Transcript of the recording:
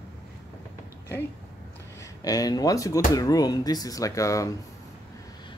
Okay, and once you go to the room, this is like a